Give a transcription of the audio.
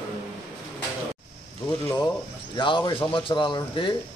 దూరిలో 50 సంవత్సరాల నుండి.